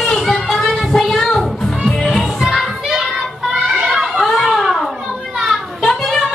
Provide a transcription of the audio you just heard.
Kantahan ng sayaw. Oh. Kami.